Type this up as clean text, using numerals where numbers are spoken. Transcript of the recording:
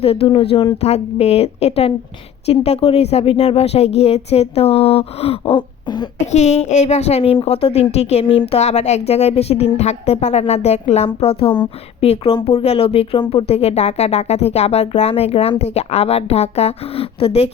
দুজন থাকবে, এটা চিন্তা করেই সাবিনার বাসায় গিয়েছে। তো দেখি এই বাসায় মিম কতদিন টিকে। মিম তো আবার এক জায়গায় বেশি দিন থাকতে পারে না। দেখলাম প্রথম বিক্রমপুর গেল, বিক্রমপুর থেকে ঢাকা, ঢাকা থেকে আবার গ্রামে, গ্রাম থেকে আবার ঢাকা। তো দেখি।